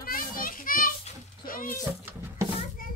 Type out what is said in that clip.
تو اونی.